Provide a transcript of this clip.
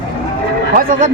হয় চাচা।